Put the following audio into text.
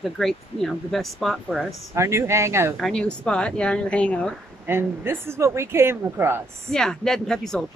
The great, you know, the best spot for us. Our new hangout. Our new spot, yeah, our new hangout. And this is what we came across. Yeah, Ned and Peppy's old